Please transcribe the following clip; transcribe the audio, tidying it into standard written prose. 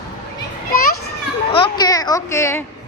Okay okay.